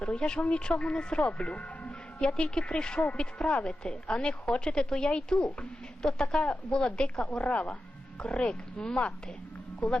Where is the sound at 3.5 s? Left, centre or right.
Left.